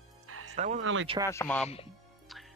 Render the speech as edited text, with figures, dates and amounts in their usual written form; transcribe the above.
So that wasn't really trash mob.